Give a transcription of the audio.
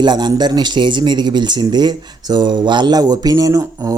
ఇలా అందరినీ స్టేజ్ మీదకి పిలిచింది. సో వాళ్ళ ఒపీనియన్.